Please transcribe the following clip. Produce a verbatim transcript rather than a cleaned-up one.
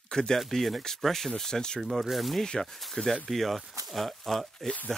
Could that be an expression of sensory motor amnesia? Could that be a, a, a, a the